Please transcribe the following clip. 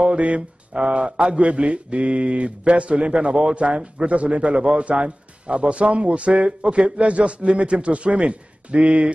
Him arguably the best Olympian of all time, greatest Olympian of all time. But some will say, okay, let's just limit him to swimming. The